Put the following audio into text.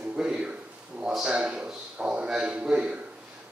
Whittier in Los Angeles called Imagine Whittier.